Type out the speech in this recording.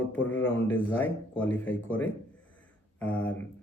পরের রাউন্ডে যায়, কোয়ালিফাই করে। আর।